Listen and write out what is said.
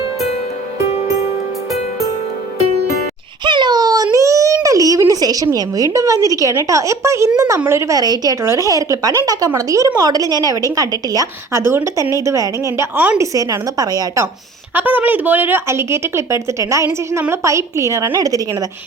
Hello, നീണ്ട ലീവിന് ശേഷം ഞാൻ വീണ്ടും വന്നിരിക്കുകയാണ് കേട്ടോ. ഇപ്പോൾ ഇന്ന് നമ്മളൊരു വെറൈറ്റി ആയിട്ടുള്ളൊരു ഹെയർ ക്ലിപ്പാണ് ഉണ്ടാക്കാൻ പോണത്. ഈ ഒരു മോഡൽ ഞാൻ എവിടെയും കണ്ടിട്ടില്ല, അതുകൊണ്ട് തന്നെ ഇത് വേണമെങ്കിൽ എന്റെ ഓൺ ഡിസൈൻ ആണെന്ന് പറയാം കേട്ടോ. അപ്പോൾ നമ്മൾ ഇതുപോലൊരു അലിഗേറ്റർ ക്ലിപ്പ് എടുത്തിട്ടുണ്ട്. അതിനുശേഷം നമ്മൾ പൈപ്പ് ക്ലീനറാണ് എടുത്തിരിക്കുന്നത്.